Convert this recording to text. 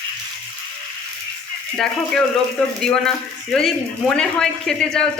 দেখো কেউ লোভ টোভ দিও না, যদি মনে হয় খেতে চাও।